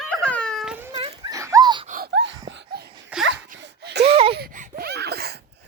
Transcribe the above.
Gel.